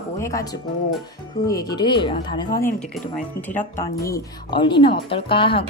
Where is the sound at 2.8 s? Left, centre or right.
Centre.